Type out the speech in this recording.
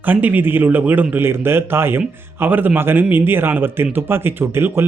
கண்டி வீதியில் உள்ள வீடொன்றில் இருந்த தாயும் அவரது மகனும் இந்திய இராணுவத்தின் துப்பாக்கிச் சூட்டில்.